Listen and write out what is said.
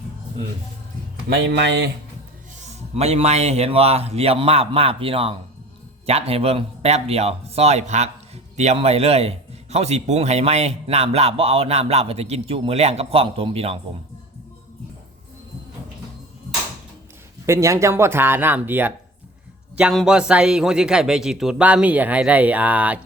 ใหม่ๆ ใหม่ๆ เห็นว่าเหลี่ยมมาบมาบพี่น้อง จัดให้เบิ่งแป๊บเดียว ซอยผัก เตรียมไว้เลย เฮาสิปรุงให้ใหม่ น้ำลาบบ่เอา น้ำลาบไว้แต่กินจุมื้อแลงกับข้องถมพี่น้องผม เป็นหยังจั่งบ่ถ่าน้ำเดือด จั่งบ่ใส่หัวสิไคใบขี้ตูด บ่ามีอยากให้ได้